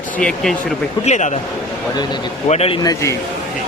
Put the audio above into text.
881 रुपये. कुठले दादा? वडळी नजीक. वडळी नजीक. ठीक.